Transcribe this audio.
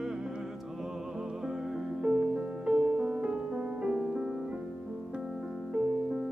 Ein.